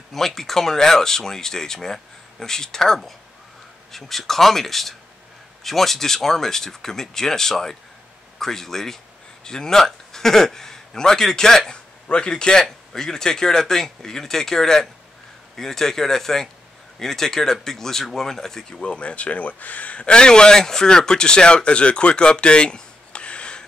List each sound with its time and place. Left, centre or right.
0.1 s a man's voice: centre
11.7 s a man's voice: left
18.8 s speech: left